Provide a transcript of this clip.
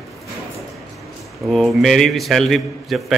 वो मेरी भी सैलरी जब।